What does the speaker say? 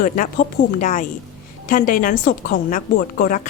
ดณภพภูมิใด ทันใดนั้นศพของนักบวชโกรัก